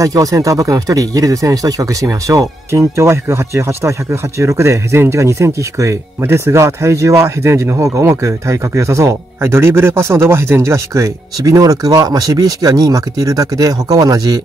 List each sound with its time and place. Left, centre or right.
0.0 s speech: right
11.4 s speech: right